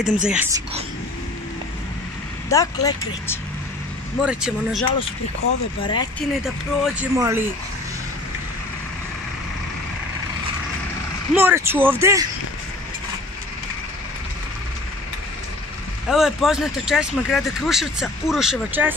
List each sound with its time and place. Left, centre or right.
0.0 s speech: centre
2.5 s speech: centre
4.2 s speech: centre
5.8 s speech: centre
6.4 s speech: centre
11.3 s speech: centre
16.1 s speech: centre